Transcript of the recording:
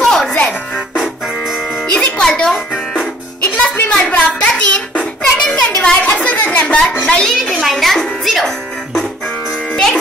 4z is equal to, it must be multiple of 13. 13 can divide XYZ number by leaving remainder 0. Take